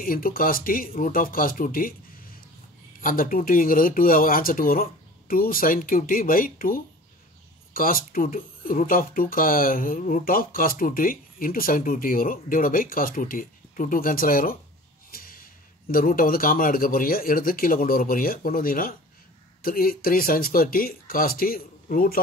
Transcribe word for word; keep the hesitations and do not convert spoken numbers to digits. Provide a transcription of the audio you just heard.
Into cos t root of cos two t. அந்த two டிங்கிறது two answer two வரும். Two sine cube t by two cos two two root of two கா root of cos two t into sine two t வரும், divide by cos two t. Two two cancel ஆயிரும். இந்த ரூட்டை வந்து காமனாக எடுக்க போகிறீங்க. எடுத்து கீழே கொண்டு வர போகிறீங்க. கொண்டு வந்தீங்கன்னா three three sine square t cos t root.